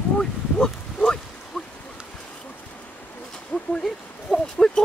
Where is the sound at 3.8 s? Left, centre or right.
Centre.